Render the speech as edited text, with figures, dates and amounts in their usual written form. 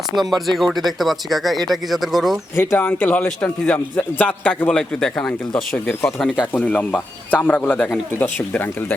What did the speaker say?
5 নম্বর যে গরুটি দেখতে পাচ্ছি কাকা, এটা কি জাতের গরু? এটা আঙ্কেল হলস্টাইন ফ্রিজিয়ান। জাত কাকে বলে একটু দেখান আঙ্কেল দর্শকদের, কতখানি কাকুনি লম্বা, চামড়াগুলো দেখান একটু দর্শকদের আঙ্কেল।